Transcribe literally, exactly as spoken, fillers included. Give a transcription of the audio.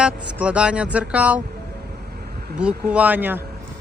Складання дзеркал, блокування.